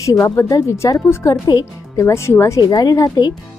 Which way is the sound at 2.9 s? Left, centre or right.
Left.